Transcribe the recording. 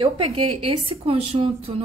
Eu peguei esse conjunto no